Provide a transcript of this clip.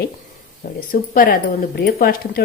ನೋಡಿ, ಸೂಪರ್ ಆದ ಒಂದು ಬ್ರೇಕ್ಫಾಸ್ಟ್ ಅಂತ.